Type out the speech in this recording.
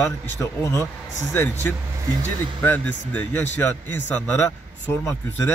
İşte onu sizler için İncirlik beldesinde yaşayan insanlara sormak üzere.